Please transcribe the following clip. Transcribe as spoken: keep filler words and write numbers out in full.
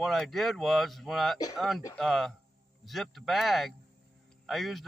What I did was, when I un, uh, zipped the bag, I used